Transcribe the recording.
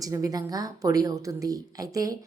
విధంగా పొడి అవుతుంది. అయితే.